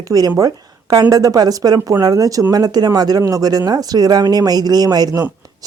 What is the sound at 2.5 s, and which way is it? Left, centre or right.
Speech, right.